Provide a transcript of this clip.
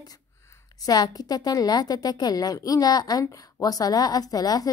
ساكتة لا تتكلم إلى أن وصلا الثلاثة.